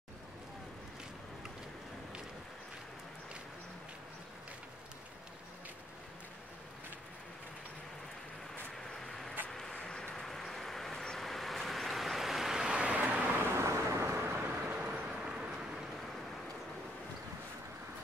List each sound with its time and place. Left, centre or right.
8.7 s vehicle: centre
9.5 s a sound: centre
10.1 s vehicle: centre
13.6 s vehicle: right
14.1 s vehicle: right
14.4 s vehicle: right
14.8 s vehicle: right